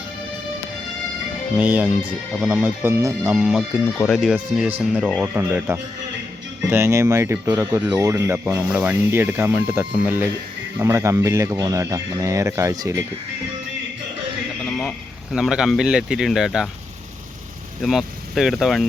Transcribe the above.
May 5. അപ്പോൾ നമ്മളിപ്പോൾ ഇന്ന് നമുക്കിന്ന് കുറേ ദിവസത്തിന് ശേഷം ഇന്നൊരു ഓട്ടം ഉണ്ട് കേട്ടോ. തേങ്ങയുമായി ടിപ്ടൂറൊക്കെ ഒരു ലോഡുണ്ട്. അപ്പോൾ നമ്മുടെ വണ്ടി എടുക്കാൻ വേണ്ടിയിട്ട് തട്ടുമ്മലിലേക്ക് നമ്മുടെ കമ്പനിയിലേക്ക് പോകുന്ന കേട്ടോ. അപ്പോൾ നേരെ കാഴ്ചയിലേക്ക്. അപ്പോൾ നമ്മുടെ കമ്പനിയിൽ എത്തിയിട്ടുണ്ട് കേട്ടോ. ഇത് മൊത്തം എടുത്ത വണ്ടി.